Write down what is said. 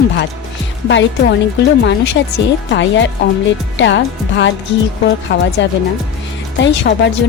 ভাত। বাড়িতে অনেকগুলো মানুষ আছে, তাই আর অমলেটটা ভাত ঘি করে খাওয়া যাবে না, তাই সবার জন্য।